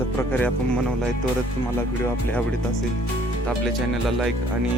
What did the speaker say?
प्रकारे आपण बनवला आहे. तरच तुम्हाला व्हिडिओ आपले आवडत असेल तर आपल्या चॅनलला लाईक आणि